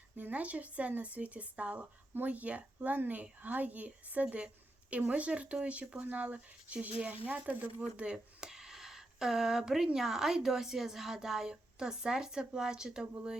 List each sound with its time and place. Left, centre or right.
0.2 s speech: right; by 13.1 s centre